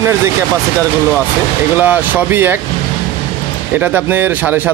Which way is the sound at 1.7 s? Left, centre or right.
Right.